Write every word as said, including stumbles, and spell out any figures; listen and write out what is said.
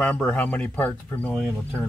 Remember how many parts per million will turn.